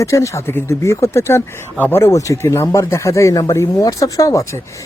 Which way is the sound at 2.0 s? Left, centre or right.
Left.